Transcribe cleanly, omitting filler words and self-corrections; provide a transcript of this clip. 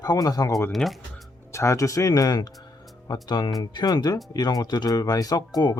하고 나서 한 거거든요. 자주 쓰이는 어떤 표현들 이런 것들을 많이 썼고.